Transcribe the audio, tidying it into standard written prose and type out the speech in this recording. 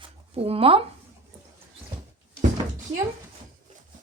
Пума. Ось такі.